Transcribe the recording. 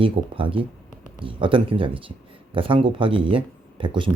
2 곱하기 2. 어떤 느낌인지 알겠지? 그러니까 3 곱하기 2에 196.